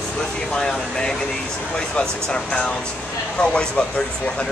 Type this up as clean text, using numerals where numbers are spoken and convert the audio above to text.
Lithium ion and manganese. It weighs about 600 pounds. The car weighs about 3,400.